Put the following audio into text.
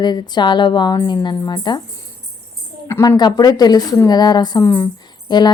చాలా బాగుండింది అనమాట. మనకు అప్పుడే తెలుస్తుంది కదా రసం ఎలా.